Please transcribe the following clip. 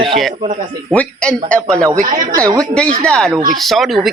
Shit. Weekend eh pala, weekdays na, ano, sorry,.